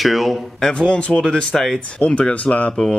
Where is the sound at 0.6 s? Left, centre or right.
Centre.